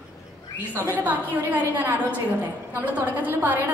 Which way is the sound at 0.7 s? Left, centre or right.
Right.